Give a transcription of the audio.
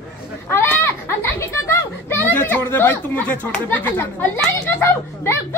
अरे अल्लाह की कसम, मुझे छोड़ दे भाई, तू मुझे छोड़ दे, मुझे जाने दे। अल्लाह की कसम देख।